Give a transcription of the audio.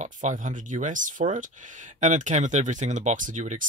500 US for it, and it came with everything in the box that you would expect.